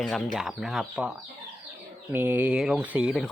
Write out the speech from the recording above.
เป็นลำหยาบนะครับ ก็ มีโรงสีเป็น